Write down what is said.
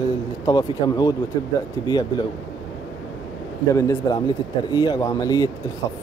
الطبق فيه كام عود وتبدأ تبيع بالعود. ده بالنسبة لعملية الترقيع وعملية الخف.